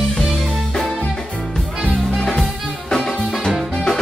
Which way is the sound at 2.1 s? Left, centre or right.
Centre.